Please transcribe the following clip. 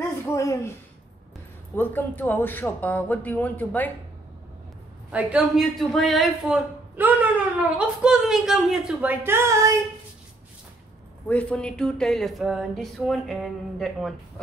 Let's go in. Welcome to our shop. What do you want to buy? I come here to buy iPhone. No, no, no, no. Of course we come here to buy tie. We have only two tie left. This one and that one.